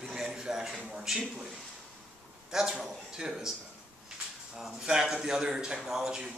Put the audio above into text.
Be manufactured more cheaply. That's relevant too, isn't it? The fact that the other technology